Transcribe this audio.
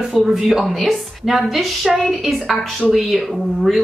A full review on this. Now this shade is actually really